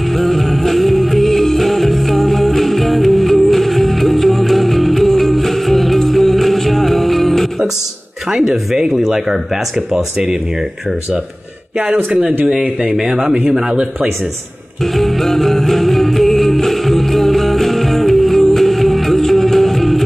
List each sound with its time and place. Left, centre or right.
0.1 s music: centre
8.3 s speech: centre
13.0 s speech: centre
14.8 s music: centre